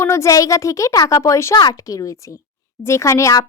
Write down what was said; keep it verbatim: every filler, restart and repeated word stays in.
কোনো জায়গা থেকে টাকা পয়সা আটকে রয়েছে, যেখানে।